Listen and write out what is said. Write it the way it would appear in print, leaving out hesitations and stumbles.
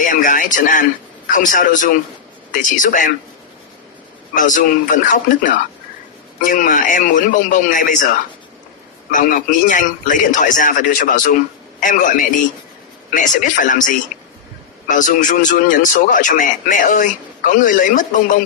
Em gái trấn an, không sao đâu Dung, để chị giúp em. Bảo Dung vẫn khóc nức nở. Nhưng mà em muốn bông bông ngay bây giờ. Bảo Ngọc nghĩ nhanh, lấy điện thoại ra và đưa cho Bảo Dung. Em gọi mẹ đi, mẹ sẽ biết phải làm gì. Bảo Dung run run nhấn số gọi cho mẹ. Mẹ ơi, có người lấy mất bông bông.